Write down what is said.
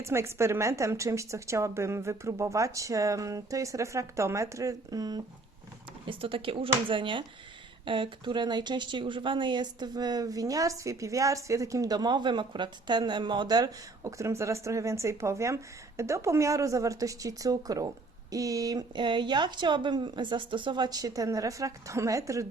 Powiedzmy eksperymentem, czymś, co chciałabym wypróbować, to jest refraktometr. Jest to takie urządzenie, które najczęściej używane jest w winiarstwie, piwiarstwie, takim domowym, akurat ten model, o którym zaraz trochę więcej powiem, do pomiaru zawartości cukru. I ja chciałabym zastosować ten refraktometr.